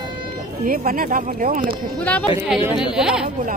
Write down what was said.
ये बना था। गुलाब।